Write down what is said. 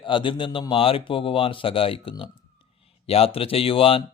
അതിൽ നിന്നും മാറിപ്പോകുവാൻ സഹായിക്കുന്നു. യാത്ര ചെയ്യുവാൻ.